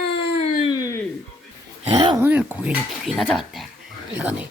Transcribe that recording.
아, 오늘 고기를 두 개나 잡았다. 이거는.